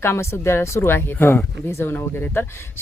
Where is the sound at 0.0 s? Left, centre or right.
Left.